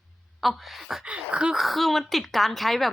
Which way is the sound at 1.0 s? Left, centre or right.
Centre.